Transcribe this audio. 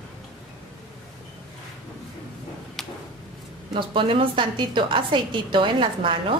Nos ponemos tantito aceitito en las manos.